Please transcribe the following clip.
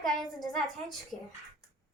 Yazınca zaten çıkıyor.